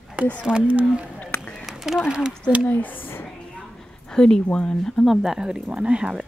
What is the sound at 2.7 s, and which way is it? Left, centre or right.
Speech, left.